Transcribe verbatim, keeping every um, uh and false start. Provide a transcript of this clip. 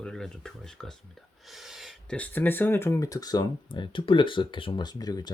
월요일날 좀 피곤하실 것 같습니다. 네, 스테인리스강의 종류 및 특성, 예, duplex 계속 말씀드리고 있잖아요.